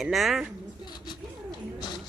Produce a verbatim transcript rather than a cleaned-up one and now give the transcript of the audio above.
นะ